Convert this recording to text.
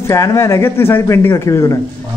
Fan van है क्या? इतनी सारी पेंटिंग रखी हुई उन्होंने।